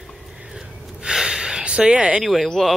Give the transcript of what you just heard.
So yeah, anyway, what